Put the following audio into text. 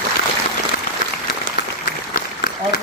और।